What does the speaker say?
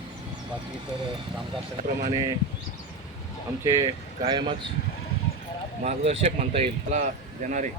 बाकी इतर कामगार प्रमाणे आमचे कायमच मार्गदर्शक म्हणता येईल मला देणारे.